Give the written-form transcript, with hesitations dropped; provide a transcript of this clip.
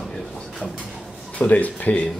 Yes, company. So there is pain.